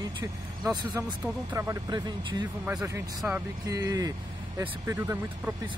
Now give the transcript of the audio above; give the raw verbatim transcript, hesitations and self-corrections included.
Nós fizemos todo um trabalho preventivo, mas a gente sabe que esse período é muito propício.